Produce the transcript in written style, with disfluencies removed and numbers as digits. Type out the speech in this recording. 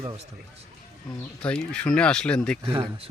ব্যবস্থা করছে। তাই শুনে আসলেন, দেখতে এলেন। হ্যাঁ।